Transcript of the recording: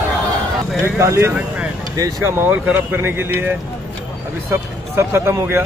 ये खाली देश का माहौल खराब करने के लिए है। अभी सब सब खत्म हो गया।